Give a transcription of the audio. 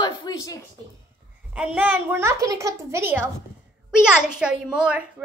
360. And then we're not going to cut the video. We got to show you more.